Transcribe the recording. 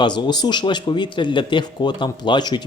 Газоосушувач повітря для тих, в кого там плачуть.